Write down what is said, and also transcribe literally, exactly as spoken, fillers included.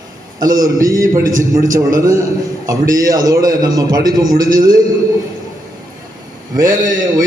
அல்லது ஒரு பிஇ படித்து முடித்த உடனே அப்படியே அதோட நம்ம படிப்பு முடிஞ்சது, வேலையை.